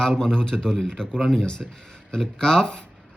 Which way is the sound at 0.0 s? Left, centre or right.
Centre.